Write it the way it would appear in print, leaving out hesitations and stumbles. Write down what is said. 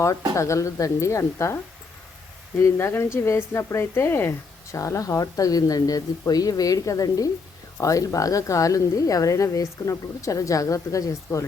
Hot తగలదండి అంతా. నేను ఇందాక నుంచి వేసినప్పుడైతే చాలా హాట్ తగిలిందండి. అది పొయ్యి వేడి కదండి, ఆయిల్ బాగా కాలుంది. ఎవరైనా వేసుకున్నప్పుడు కూడా చాలా జాగ్రత్తగా చేసుకోవాలి.